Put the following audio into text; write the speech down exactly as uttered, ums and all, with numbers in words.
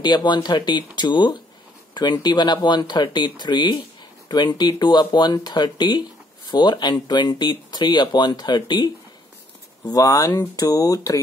Upon thirty two, twenty one upon thirty three, twenty two upon thirty four and twenty three upon thirty one, two, three.